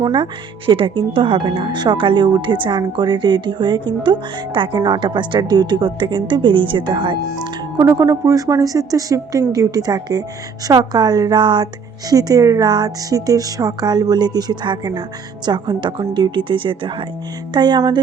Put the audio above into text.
না, সেটা কিন্তু হবে না। সকালে উঠে চান করে রেডি হয়ে কিন্তু তাকে 9টা 5টার ডিউটি করতে কিন্তু বেরিয়ে যেতে হয়। কোনো কোনো পুরুষ মানুষের তো শিফটিং ডিউটি থাকে, সকাল রাত, শীতের রাত শীতের সকাল বলে কিছু থাকে না, যখন তখন ডিউটিতে যেতে হয়। তাই আমাদের।